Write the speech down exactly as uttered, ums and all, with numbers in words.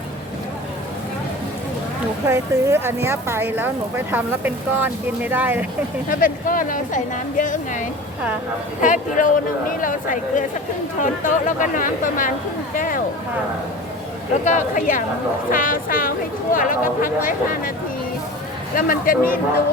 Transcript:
หนูเคยซื้ออันเนี้ยไปแล้วหนูไปทำแล้วเป็นก้อนกินไม่ได้เลย ถ้าเป็นก้อนเราใส่น้ำเยอะไง ค่ะ ถ้ากิโลหนึ่งนี่เราใส่เกลือสักครึ่งช้อนโต๊ะแล้วก็น้ำประมาณครึ่งแก้ว ค่ะ แล้วก็ขยำซาวซาวให้ทั่วแล้วก็พักไว้ห้านาที แล้วมันจะนิ่มดู